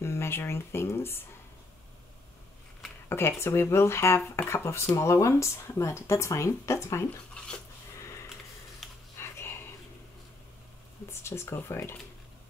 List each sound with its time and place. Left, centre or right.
0.0 s speech: left
3.1 s speech: left
9.2 s dog: left
11.1 s speech: left